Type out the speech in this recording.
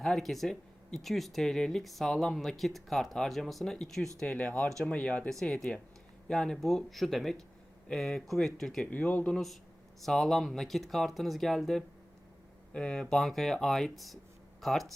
Herkese 200 TL'lik sağlam nakit kart harcamasına 200 TL harcama iadesi hediye. Yani bu şu demek, Kuveyt Türk'e üye oldunuz, sağlam nakit kartınız geldi, bankaya ait kart.